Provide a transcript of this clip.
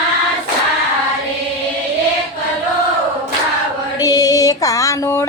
સારે એકલો ગાવડી. કાનુડા.